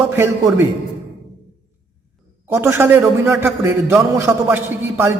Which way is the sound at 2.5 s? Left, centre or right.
Centre.